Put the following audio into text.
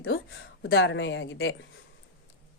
ಇದು ಉದಾಹರಣೆಯಾಗಿದೆ.